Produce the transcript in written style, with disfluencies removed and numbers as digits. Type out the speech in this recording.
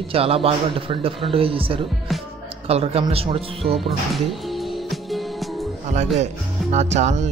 చాలా బాగా డిఫరెంట్ డిఫరెంట్గా చేశారు. కలర్ కాంబినేషన్ కూడా సూపర్ ఉంటుంది. అలాగే నా ఛానల్.